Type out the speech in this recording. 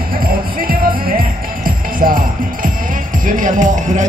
なんか落ち着いてますね。さあジュニアもフライ。